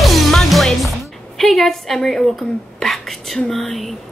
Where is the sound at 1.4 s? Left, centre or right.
Centre.